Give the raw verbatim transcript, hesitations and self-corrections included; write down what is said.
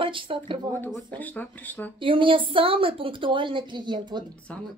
Два часа открываемся. Вот, вот, пришла, пришла. И у меня самый пунктуальный клиент. Вот. Самый.